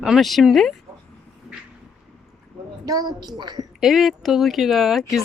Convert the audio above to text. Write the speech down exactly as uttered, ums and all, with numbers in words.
Ama şimdi? Dolu külah. Evet, dolu külah. Güzel.